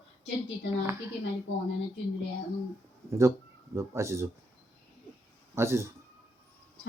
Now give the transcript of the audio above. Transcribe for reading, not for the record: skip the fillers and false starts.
चिंतित ना की माझी पोहण्यानं चुंदऱ्या. झोप झोप, अशी झोप, अशी झोप.